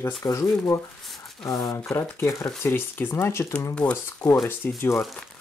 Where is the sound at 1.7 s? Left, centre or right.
Left.